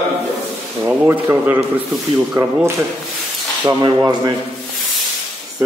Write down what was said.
Володька вот даже приступил к работе, самой важной.